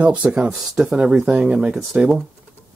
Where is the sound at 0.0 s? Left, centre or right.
Centre.